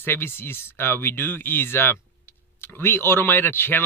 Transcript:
Service is we do is we automate a channel.